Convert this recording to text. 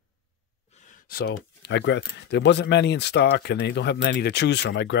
So I grabbed, there wasn't many in stock, and they don't have many to choose from. I grabbed